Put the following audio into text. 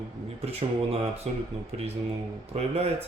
І причому вона абсолютно по-різному проявляється.